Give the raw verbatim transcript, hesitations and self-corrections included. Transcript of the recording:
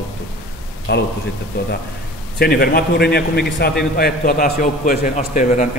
Haluttu, haluttu sitten tuota Jennifer Mathurinia kumminkin saatiin nyt ajettua taas joukkueeseen asteen verran.